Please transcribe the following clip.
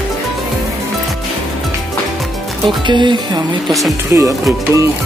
Oke, kami pesan dulu ya, berhubung.